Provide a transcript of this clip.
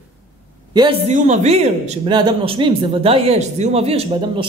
יש זיהום אוויר שבני אדם נושמים, זה ודאי יש, זיהום אוויר שבני אדם נושמים.